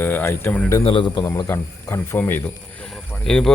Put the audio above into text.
Item ഉണ്ട് എന്നുള്ളത് ഇപ്പോൾ നമ്മൾ കൺഫേം ചെയ്തു. ഇനിയിപ്പോൾ.